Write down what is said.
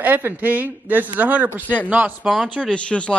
F&T. This is 100% not sponsored. It's just